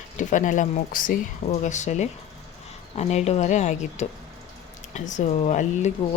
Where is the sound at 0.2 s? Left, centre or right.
Left.